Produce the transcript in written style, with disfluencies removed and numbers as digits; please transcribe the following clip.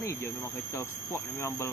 Ni dia memang kereta sport, memang.